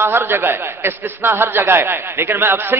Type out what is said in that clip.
हर जगह है, इस्तिस्ना हर जगह है, लेकिन मैं अक्सर।